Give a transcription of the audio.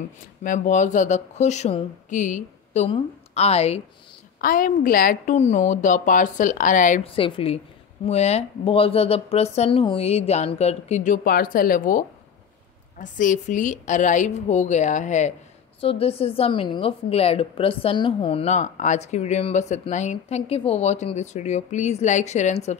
मैं बहुत ज़्यादा खुश हूँ कि तुम आए। I am glad to know the parcel arrived safely. मैं बहुत ज़्यादा प्रसन्न हूँ ये जानकर कि जो पार्सल है वो सेफली अराइव हो गया है। So this is the meaning of glad, प्रसन्न होना। आज की वीडियो में बस इतना ही। Thank you for watching this video. Please like, share and subscribe.